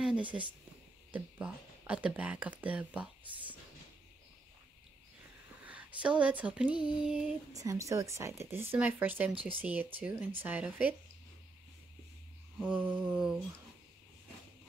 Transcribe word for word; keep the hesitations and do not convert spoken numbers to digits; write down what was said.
And this is the box at the back of the box. So let's open it. I'm so excited. This is my first time to see it too, inside of it. Oh.